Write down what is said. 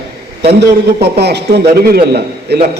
ತಂದೆಯವ್ರಿಗೂ ಪಾಪ ಅಷ್ಟೊಂದು ಅರಿವಿರಲ್ಲ ಇಲ್ಲ.